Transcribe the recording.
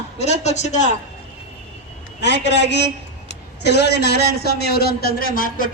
ವಿರೋಧ ಪಕ್ಷದ ನಾಯಕರಾಗಿ ಚಲವಾದಿ ನಾರಾಯಣ ಸ್ವಾಮಿ ಅವರು ಅಂತಂದ್ರೆ ಮಾತು.